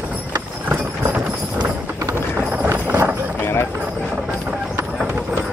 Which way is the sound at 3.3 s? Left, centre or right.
Left.